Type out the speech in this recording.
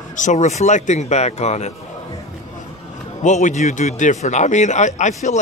So reflecting back on it, what would you do different? I mean, I feel